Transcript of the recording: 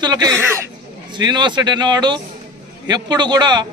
రైతులకి శ్రీనివాస్ రెడ్డి అనేవాడు ఎప్పుడు కూడా.